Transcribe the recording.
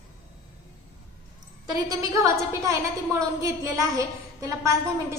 तर इथे मी गव्हाचं पीठ आहे ना ते मळून घेतलेलं आहे, त्याला 5-10 मिनिटे.